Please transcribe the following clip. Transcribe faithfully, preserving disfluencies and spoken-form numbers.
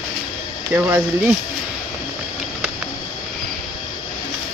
Aqui é vaseline.